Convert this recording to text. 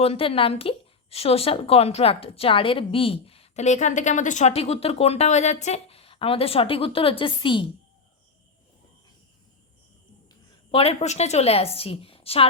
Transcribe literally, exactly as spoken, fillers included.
গ্রন্থের নাম কি? সোশ্যাল কন্ট্রাক্ট, চারের বি। তাহলে এখান থেকে আমাদের সঠিক উত্তর কোনটা হয়ে যাচ্ছে? আমাদের সঠিক উত্তর হচ্ছে সি। পরের প্রশ্নে চলে আসছি।